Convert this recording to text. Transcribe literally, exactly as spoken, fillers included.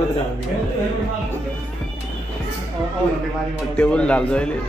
Table ढाल्छ अहिले।